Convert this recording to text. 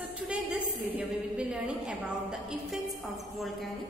So today this video we will be learning about the effects of volcanic